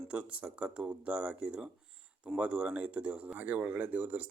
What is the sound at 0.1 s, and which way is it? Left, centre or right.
Speech, centre.